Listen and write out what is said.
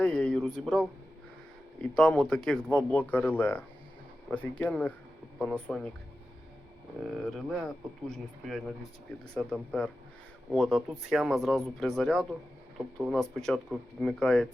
Я її розібрав. І там отаких два блока реле. Офігенних. Тут Panasonic реле, потужні, стоять на 250 ампер. От, а тут схема зразу при заряду. Тобто вона спочатку підмикається.